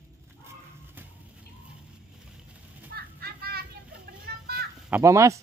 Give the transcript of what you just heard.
Apa, Mas?